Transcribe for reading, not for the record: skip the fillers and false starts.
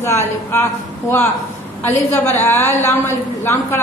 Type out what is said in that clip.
अलिफ आ हुआ, अलिफ ज़बर अ, लाम अलिफ लाम खड़ा।